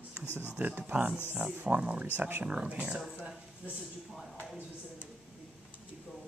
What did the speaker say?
This is the DuPont's formal reception room here. Sofa. Mrs. DuPont always was in the gold.